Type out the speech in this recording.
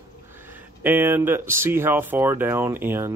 and see how far down in